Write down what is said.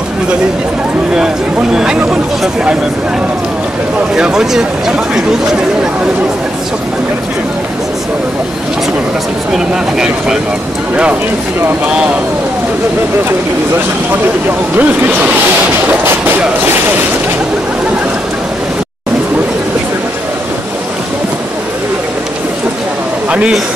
Ja, wollt ihr, ich mach die Dose schnell leer, dann kann ich nicht als Schock. Achso, das ist mir im Nachhinein gefallen haben. Ja. Nö, es geht schon. Andi.